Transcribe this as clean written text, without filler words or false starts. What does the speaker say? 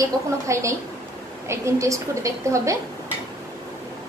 কখনো খাই নাই, একদিন টেস্ট করে দেখতে হবে।